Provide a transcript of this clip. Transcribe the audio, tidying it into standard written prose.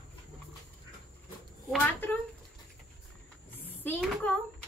4, 5.